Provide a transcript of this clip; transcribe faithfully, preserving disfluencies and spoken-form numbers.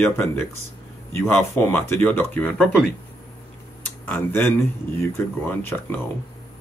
Appendix, you have formatted your document properly. And then you could go and check now.